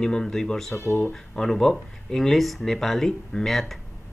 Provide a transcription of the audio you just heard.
Minimum 2 वर्षको अनुभव, English, Nepali, math.